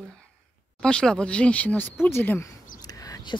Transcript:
Пошла вот женщина с пуделем. Сейчас.